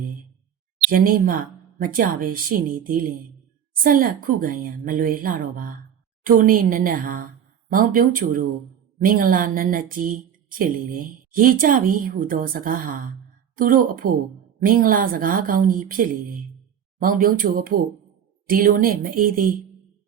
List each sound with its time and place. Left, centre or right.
0.9 s a woman's voice: right